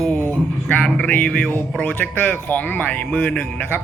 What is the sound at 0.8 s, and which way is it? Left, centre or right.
Speech, centre.